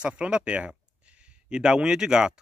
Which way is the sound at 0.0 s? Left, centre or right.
Right.